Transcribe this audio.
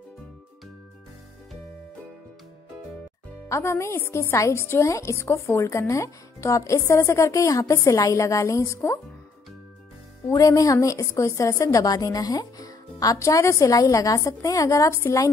अब हमें इसके साइड्स जो है इसको फोल्ड करना है। तो आप इस तरह से करके यहाँ पे सिलाई लगा लें। इसको पूरे में हमें इसको इस तरह से दबा देना है। आप चाहे तो सिलाई लगा सकते हैं, अगर आप सिलाई